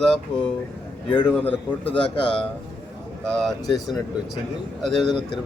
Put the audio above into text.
దాదాపు 700 కోట్ల దాకా చేసినట్టు వచ్చింది. అదేవిధంగా తిరుపతి.